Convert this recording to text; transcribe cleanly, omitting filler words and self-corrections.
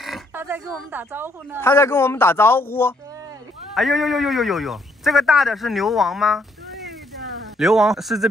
他在跟我们打招呼呢。他在跟我们打招呼。对。哎呦呦呦呦呦呦呦！这个大的是牛王吗？对的。牛王是这。